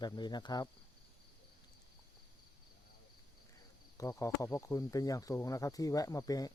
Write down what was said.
แบบนี้นะครับ ก็ขอขอบพระคุณเป็นอย่างสูงนะครับ ที่แวะมาเป็น